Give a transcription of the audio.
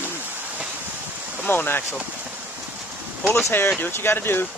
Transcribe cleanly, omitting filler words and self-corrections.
Come on, Axel. Pull his hair, do what you got to do.